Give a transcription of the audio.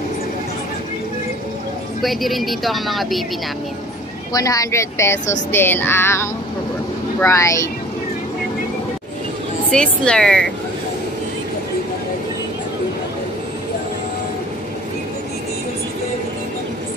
Pwede rin dito ang mga baby namin. 100 pesos din ang ride. Sizzler.